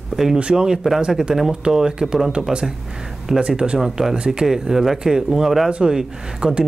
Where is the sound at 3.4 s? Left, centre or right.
Right.